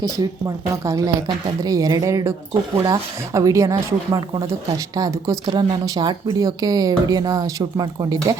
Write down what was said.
Shoot ಮಾಡ್ಕೊಳಕ್ಕಾಗಲ್ಲ, ಯಾಕಂತಂದರೆ ಎರಡೆರಡಕ್ಕೂ ಕೂಡ ಆ ವಿಡಿಯೋನ ಶೂಟ್ ಮಾಡ್ಕೊಳೋದು ಕಷ್ಟ. ಅದಕ್ಕೋಸ್ಕರ ನಾನು ಶಾರ್ಟ್ ವಿಡಿಯೋಕ್ಕೆ ವಿಡಿಯೋನ ಶೂಟ್ ಮಾಡ್ಕೊಂಡಿದ್ದೆ.